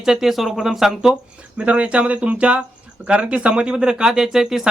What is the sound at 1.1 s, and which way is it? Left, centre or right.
Speech, right.